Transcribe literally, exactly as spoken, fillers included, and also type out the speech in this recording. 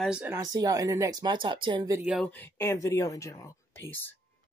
And I see y'all in the next My Top ten video and video in general. Peace.